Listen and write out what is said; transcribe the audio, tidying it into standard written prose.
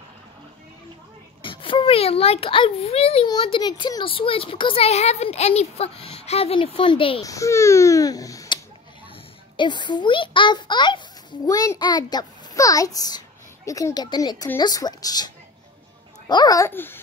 For real, like, I really want the Nintendo Switch because I haven't any fun day. If I win at the fights, you can get the Nintendo Switch. All right.